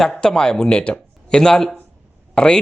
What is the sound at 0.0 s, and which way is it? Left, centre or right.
A man's voice, centre.